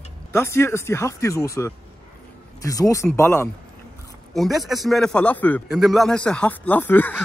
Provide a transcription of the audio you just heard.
Das hier ist die Hafti-Soße. Die Soßen ballern. Und jetzt essen wir eine Falafel. In dem Laden heißt der Haftlafel.